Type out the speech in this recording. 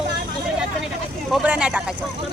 खोबरं नाही टाकायचं.